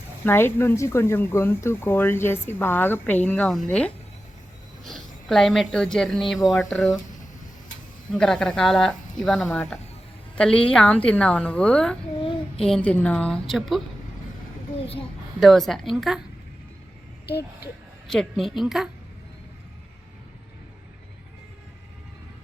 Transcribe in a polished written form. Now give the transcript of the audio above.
Night నుంచి కొంచెం గొంతు కోల్డ్ చేసి బాగా పెయిన్గా ఉంది. Climate, journey, water, ఇంకా రకరకాల ఇవన్నమాట. తల్లి, ఆమె తిన్నావా నువ్వు? ఏం తిన్నావు చెప్పు? దోశ, ఇంకా చట్నీ, ఇంకా?